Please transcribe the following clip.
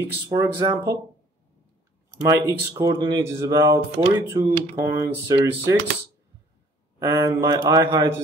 X, for example. My X coordinate is about 42.36 and my I height is